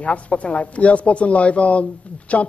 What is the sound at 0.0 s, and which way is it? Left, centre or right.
Speech, left.